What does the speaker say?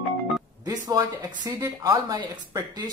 This watch exceeded all my expectations.